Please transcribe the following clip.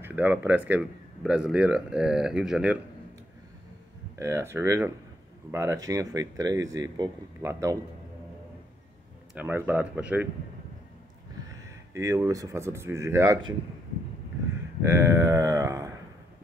Dela parece que é brasileira, é Rio de Janeiro. É a cerveja baratinha, foi 3 e pouco, latão. É a mais barata que eu achei. E eu vou ver se eu faço outros vídeos de react.